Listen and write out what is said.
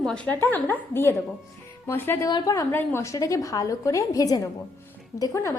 মশলাটা আমরা দিয়ে দেবো। মশলা দেওয়ার পর আমরা এই মশলাটাকে ভালো করে ভেজে নেব। দেখুন।